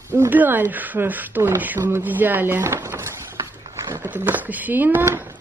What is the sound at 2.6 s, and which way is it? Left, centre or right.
Speech, right.